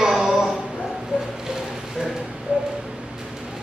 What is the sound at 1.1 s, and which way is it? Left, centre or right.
Music, right.